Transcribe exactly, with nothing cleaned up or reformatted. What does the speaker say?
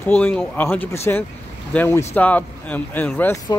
Pulling a hundred percent, then we stop and, and rest for.